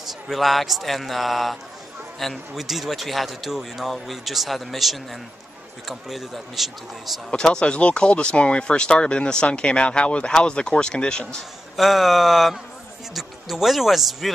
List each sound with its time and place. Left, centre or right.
0.0 s a man's voice: centre
7.2 s speech: centre
11.7 s a man's voice: centre